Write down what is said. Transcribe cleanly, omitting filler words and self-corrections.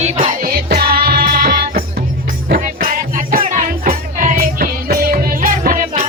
बरचा।